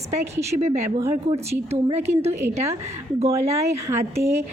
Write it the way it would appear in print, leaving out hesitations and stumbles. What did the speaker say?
Pack হিসেবে ব্যবহার করছি। তোমরা কিন্তু এটা গলায়, হাতে।